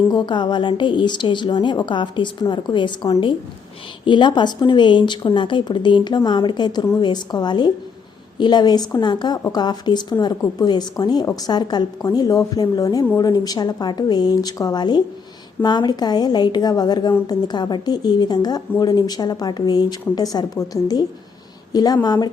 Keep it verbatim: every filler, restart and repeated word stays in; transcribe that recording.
ఇంగువ కావాలంటే ఈ స్టేజ్లోనే ఒక half tea spoon వరకు వేసుకోండి. ఇలా పసుపును వేయించుకున్నాక ఇప్పుడు దీంట్లో మామిడికాయ తురుము వేసుకోవాలి. ఇలా వేసుకున్నాక ఒక half tea spoon వరకు ఉప్పు వేసుకొని ఒకసారి కలుపుకొని లో ఫ్లేమ్లోనే మూడు నిమిషాల పాటు వేయించుకోవాలి. మామిడికాయ లైట్గా వగరుగా ఉంటుంది కాబట్టి ఈ విధంగా మూడు నిమిషాల పాటు వేయించుకుంటే సరిపోతుంది. ఇలా మామిడి.